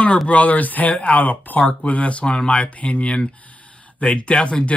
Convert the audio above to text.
Warner Brothers hit out of the park with this one, in my opinion. They definitely did.